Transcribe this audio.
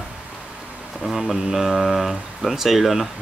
Mình đánh xi lên đó.